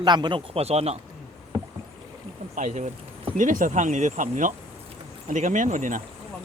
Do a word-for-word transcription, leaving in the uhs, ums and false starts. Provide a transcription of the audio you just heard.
ดำเพิ่นเอาขอซ้อนเนาะ มันไปใช่เพิ่นนี่ได้สะทางนี่ได้ทำนี่เนาะ อันนี้ก็แม่นบ่นี่นะ